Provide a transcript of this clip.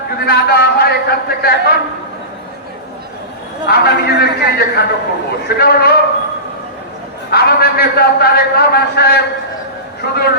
যদি না দেওয়া হয় এখান থেকে এখন আমরা নিজেদেরকে যে খাটো করবো। সেটা হলো আমাদের নেতা তারেক রহমান সাহেব সুদূর।